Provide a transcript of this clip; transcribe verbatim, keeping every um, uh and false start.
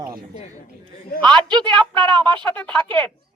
আর যদি আপনারা আমার সাথে থাকেন।